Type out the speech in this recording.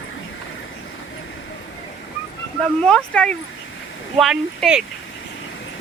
The most I wanted.